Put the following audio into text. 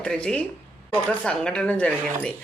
ఒక సంఘటన జరిగింది.